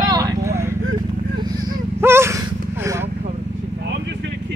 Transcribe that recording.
I'm just gonna keep.